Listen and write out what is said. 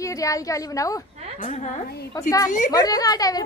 ये रियाल की वाली बनाऊं? पक्का? मर जाएगा।